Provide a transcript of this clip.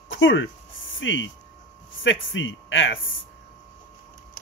Cool C, sexy S.